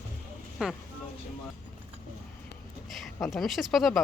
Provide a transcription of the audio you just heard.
O, to mi się spodobało.